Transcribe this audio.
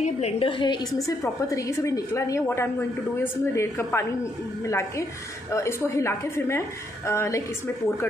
ये ब्लेंडर है, इसमें से प्रॉपर तरीके से भी निकला नहीं है। What I am going to do, इसमें 1.5 कप पानी मिला के इसको हिला के फिर मैं लाइक इसमें पोर कर।